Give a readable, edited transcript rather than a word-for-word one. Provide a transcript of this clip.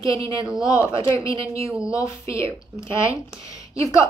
Beginning in love. I don't mean a new love for you, okay? You've got